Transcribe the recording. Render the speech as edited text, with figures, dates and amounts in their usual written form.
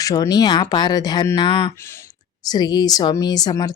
क्षणी अपार ध्याना. श्री स्वामी समर्थ.